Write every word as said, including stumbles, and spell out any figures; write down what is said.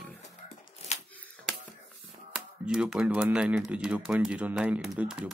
Zero point one nine into zero point zero nine into zero.